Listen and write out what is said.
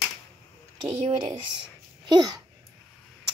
Okay, here it is. Here.